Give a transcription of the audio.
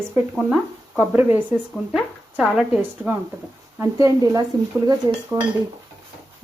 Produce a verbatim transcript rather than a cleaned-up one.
పెట్టుకున్న కొబ్బరి వేసేసుకుంటే చాలా టేస్ట్గా ఉంటుంది. అంతే అండి, ఇలా సింపుల్గా చేసుకోండి.